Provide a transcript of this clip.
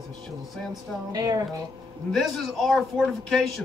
This is chiseled sandstone. Eric. And this is our fortification.